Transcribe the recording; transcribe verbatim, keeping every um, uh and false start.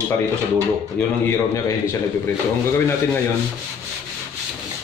Rito sa dulo. Yun ang error niya kaya hindi siya nagpiprint. So ang gagawin natin ngayon,